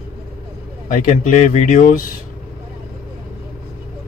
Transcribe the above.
I can play videos.